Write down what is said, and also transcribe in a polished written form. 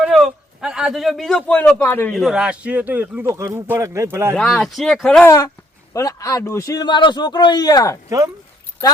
કર્યો અને આ જોજો બીજો પોયલો પાડ્યો એ તો યાર. રાષ્ટ્રીય તો એટલું તો કરવું પડે કે નહીં ભલા આદમી? રાશીએ ખરા, પણ આ ડોશી મારો છોકરો યાર. ચમ?